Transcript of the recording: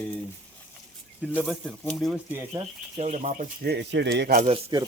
पिल्ल बसते, कोंबडी बसते याच्यात, तेवढ्या मापाची शेड आहे, 1000 स्क्वेअर.